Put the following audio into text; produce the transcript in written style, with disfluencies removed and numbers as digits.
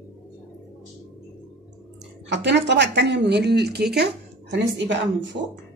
حطينا الطبقة التانية من الكيكه، هنسقي بقى من فوق.